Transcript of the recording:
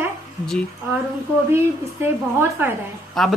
जी। और उनको भी इससे बहुत फायदा है। आप।